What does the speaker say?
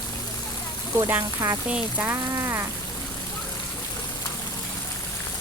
โกดังคาเฟ่จ้า